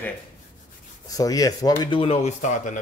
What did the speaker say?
So yes, what we do now, we start on the